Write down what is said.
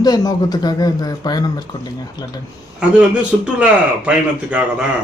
எந்த நோக்கத்துக்காக இந்த பயணம் மேற்கொண்டீங்க லண்டன்? அது வந்து சுற்றுலா பயணத்துக்காக தான்.